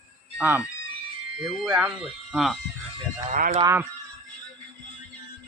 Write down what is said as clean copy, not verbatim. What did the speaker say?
આમ. એવું હોય, આમ હોય. હા. હાલો આમ.